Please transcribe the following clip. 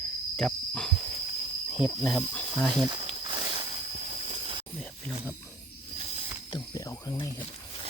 จับ เห็ดนะครับหาเห็ด นี่ครับพี่น้องครับ ต้องไปเอาข้างในครับ